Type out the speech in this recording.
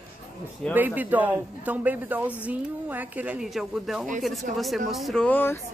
Baby doll. Então, baby dollzinho é aquele ali de algodão, aqueles que você mostrou.